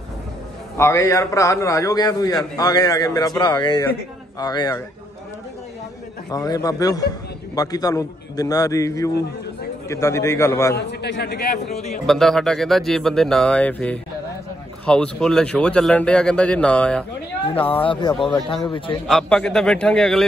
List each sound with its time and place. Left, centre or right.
0.7 s a man's voice: centre
6.3 s a man's voice: centre
10.8 s a man's voice: left
12.1 s a man's voice: centre
17.6 s speech: left
19.0 s a man's voice: centre